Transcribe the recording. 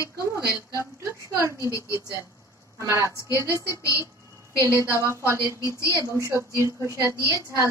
Welcome to Sharmili kitchen. আমার আজকের recipe ফেলে দেওয়া ফলের বিচি এবং সবজির খোসা দিয়ে ঝাল।